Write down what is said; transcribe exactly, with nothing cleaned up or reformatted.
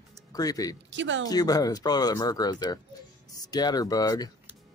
Creepy. Cubone. Cubone is probably where the Murkrow's there. Scatterbug.